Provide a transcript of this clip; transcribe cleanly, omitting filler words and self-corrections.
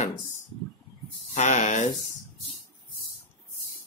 Has.